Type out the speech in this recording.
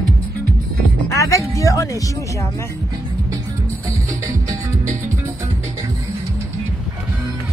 Avec Dieu, on n'échoue jamais.